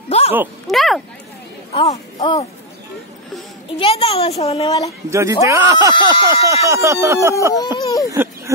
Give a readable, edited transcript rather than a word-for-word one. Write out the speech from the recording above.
गो। गो। ओ ओ ज्यादा बस होने वाला। जो जीतेगा।